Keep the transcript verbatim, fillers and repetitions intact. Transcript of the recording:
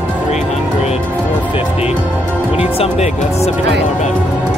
three hundred, four fifty. We need some big. That's a seventy-five dollar bet.